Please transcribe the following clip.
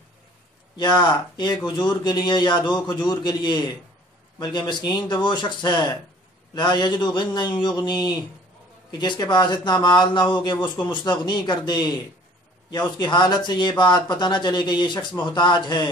या एक खजूर के लिए या दो खजूर के लिए, बल्कि मिस्कीन तो वो शख्स है ला यजिदु गिनन युग़नी, कि जिसके पास इतना माल ना हो कि वो उसको मुस्तग़नी कर दे, या उसकी हालत से ये बात पता ना चले कि ये शख्स मोहताज है।